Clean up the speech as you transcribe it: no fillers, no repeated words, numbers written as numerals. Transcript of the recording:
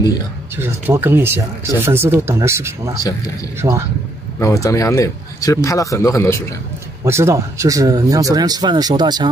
啊，就是多更一些，这粉丝都等着视频呢。行行行，是吧？那我整理一下内容，其实拍了很多很多素材。我知道，就是你像昨天吃饭的时候，大强。